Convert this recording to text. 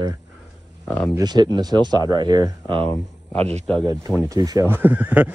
Just hitting this hillside right here. I just dug a 22 shell.